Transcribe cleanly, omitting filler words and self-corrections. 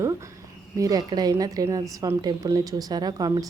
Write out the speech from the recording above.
మీరు ఎక్కడైనా త్రినాథ స్వామి టెంపుల్ని చూసారా? కామెంట్స్.